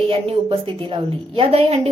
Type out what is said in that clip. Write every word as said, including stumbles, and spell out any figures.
यांनी उपस्थिती लावली. या दहीहंडी.